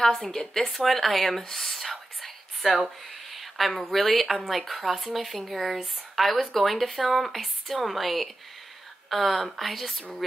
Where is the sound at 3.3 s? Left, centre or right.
Centre.